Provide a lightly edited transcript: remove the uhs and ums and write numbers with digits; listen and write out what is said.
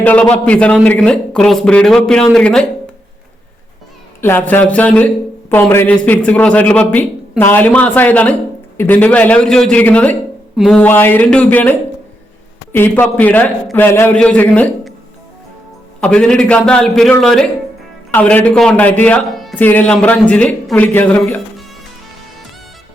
ആയിട്ടുള്ള പപ്പീസാണ് വന്നിരിക്കുന്നത്. Cross breed പപ്പിയാണ് വന്നിരിക്കുന്നത്. Lhasa Apso and Pomeranian Spitz cross ആയിട്ടുള്ള പപ്പി 4 മാസമായതാണ്. ഇതിന്റെ വില അവർ ചോദിച്ചിരിക്കുന്നത് 3000 രൂപയാണ് ഈ പപ്പിയുടെ വില അവർ ചോദിച്ചിരിക്കുന്നത്. അപ്പോൾ ഇതിനെടുക്കാൻ താല്പര്യമുള്ളവർ അവരായിട്ട് കോണ്ടാക്ട് ചെയ്യുക. സീരിയൽ നമ്പർ 5-ൽ വിളിക്കാൻ ശ്രമിക്കുക.